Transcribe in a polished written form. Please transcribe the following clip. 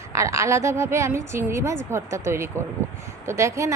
আর আলাদাভাবে আমি চিংড়ি মাছ ভর্তা তৈরি করব। তো দেখেন।